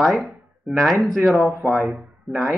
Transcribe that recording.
905.